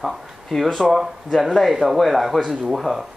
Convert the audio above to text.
好，比如说人类的未来会是如何？